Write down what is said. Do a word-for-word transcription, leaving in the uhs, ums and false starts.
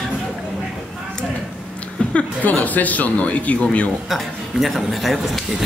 今日のセッションの意気込みを。あ、皆さんと仲良くさせていた